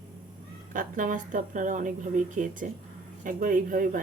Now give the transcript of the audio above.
কাতলা মাছ তো আপনারা অনেকভাবেই খেয়েছেন, একবার এইভাবে।